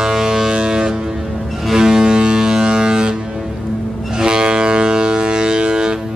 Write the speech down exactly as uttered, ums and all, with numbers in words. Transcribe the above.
(no speech)